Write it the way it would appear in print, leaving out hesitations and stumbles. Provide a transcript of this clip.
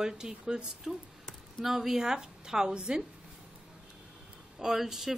Alt equals to, now we have 1000, Alt Shift.